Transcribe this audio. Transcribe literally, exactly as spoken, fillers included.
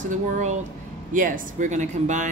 Of the world. Yes, we're gonna combine.